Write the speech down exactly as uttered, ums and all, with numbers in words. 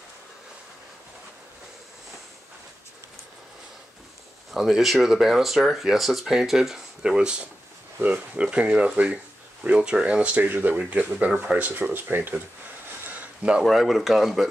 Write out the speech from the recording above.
On the issue of the banister, yes, it's painted. It was the opinion of the realtor and the stager that we'd get the better price if it was painted. Not where I would have gone, but